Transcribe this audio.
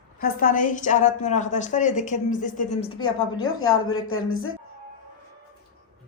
Pastaneyi hiç aratmıyor arkadaşlar. Evde kendimiz istediğimiz gibi yapabiliyor yağlı böreklerimizi.